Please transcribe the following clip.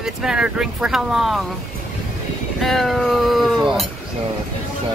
It's been in our drink for how long? No. So it's